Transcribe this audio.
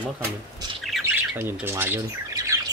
Mất không? Ta nhìn từ ngoài vô đi.